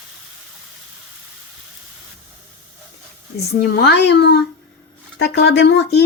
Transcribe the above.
Знімаємо та кладемо.